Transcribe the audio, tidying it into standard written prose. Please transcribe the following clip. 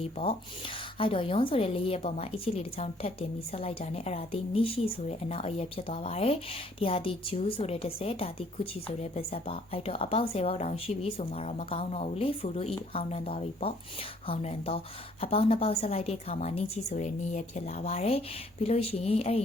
ပေါ့။အဲ့တော့ယွန်းဆိုတဲ့လေးရဲ့ပေါ်မှာအချီလေးတစ်ချောင်းထပ်တင်ပြီးဆက်လိုက်တာနဲ့အဲ့ဒါဒီနိရှိဆိုတဲ့အနောက်အရက်ဖြစ်သွားပါတယ်ဒီဟာဒီဂျူးဆိုတဲ့10ဒါဒီခုချီဆိုတဲ့ပါဇက်ပေါက်။အဲ့တော့အပေါက်10ပေါက်တောင်ရှိပြီဆိုမှတော့မကောင်းတော့ဘူးလေ။ဖူတို့ဤဟောင်းနှွမ်းသွားပြီပေါ့။ဟောင်းနှွမ်းတော့အပေါက်နှစ်ပေါက်ဆက်လိုက်တဲ့အခါမှာနိချီဆိုတဲ့နေ့ရက်ဖြစ်လာပါတယ်ပြီးလို့ရှိရင်အဲ့ဒီ